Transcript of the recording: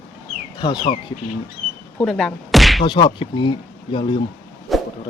ถ้าชอบคลิปนี้ พูดดัง ถ้าชอบคลิปนี้อย่าลืมกด